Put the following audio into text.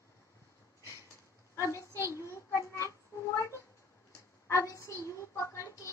अब इसे यूं करना है फोल्ड। अब इसे यूं पकड़ के।